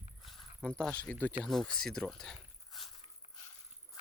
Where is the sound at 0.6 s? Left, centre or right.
Centre.